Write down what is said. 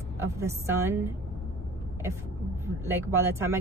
Of the sun. If like by the time I